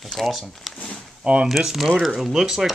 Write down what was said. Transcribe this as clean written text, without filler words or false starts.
That's awesome. On this motor, it looks like